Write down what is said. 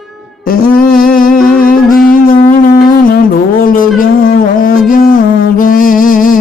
એ ધીંગાણાના ઢોલ જ્યાં વાગ્યા રે.